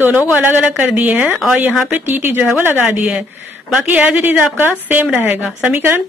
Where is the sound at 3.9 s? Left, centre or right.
Centre.